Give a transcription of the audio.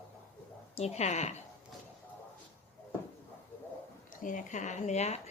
นี่ค่ะ นี่นะคะ เนื้อ